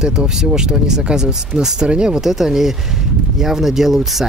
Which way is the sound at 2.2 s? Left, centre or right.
Centre.